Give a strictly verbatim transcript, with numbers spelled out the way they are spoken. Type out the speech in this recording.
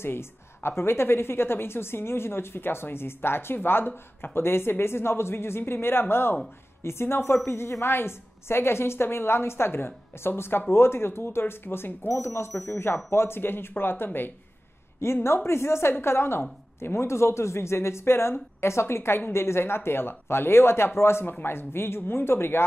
Vocês. Aproveita e verifica também se o sininho de notificações está ativado para poder receber esses novos vídeos em primeira mão. E se não for pedir demais, segue a gente também lá no Instagram. É só buscar por Otto Tutors que você encontra o nosso perfil, já pode seguir a gente por lá também. E não precisa sair do canal não. Tem muitos outros vídeos ainda te esperando, é só clicar em um deles aí na tela. Valeu, até a próxima com mais um vídeo, muito obrigado.